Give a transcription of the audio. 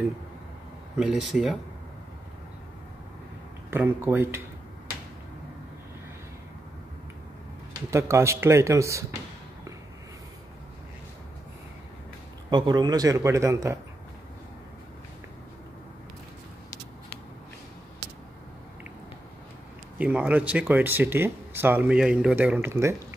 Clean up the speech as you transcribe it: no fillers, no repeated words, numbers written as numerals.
Malaysia, from Kuwait. అంత costly items. ఒక రూమ్లో సరిపడేదంతా. ఈ మాల్ వచ్చి కువైట్ సిటీ సాల్మియా ఇండో దగ్గర ఉంటుంది.